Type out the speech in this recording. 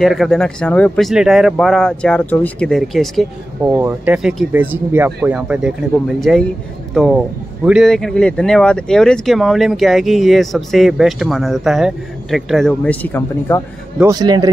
Share कर देना किसान भाई। पिछले टायर 12/4/24 के दे रखे इसके, और टैफे की बेजिंग भी आपको यहाँ पर देखने को मिल जाएगी। तो वीडियो देखने के लिए धन्यवाद। एवरेज के मामले में क्या है कि ये सबसे बेस्ट माना जाता है ट्रैक्टर है जो मेसी कंपनी का, 2 सिलेंडर।